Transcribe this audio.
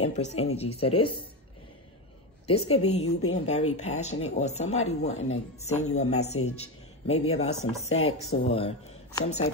Empress energy. So this could be you being very passionate or somebody wanting to send you a message, maybe about some sex or some type.